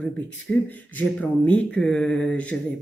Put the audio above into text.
Rubik's Cube, j'ai promis que je vais.